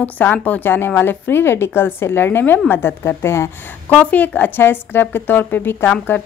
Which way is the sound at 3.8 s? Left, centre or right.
Left.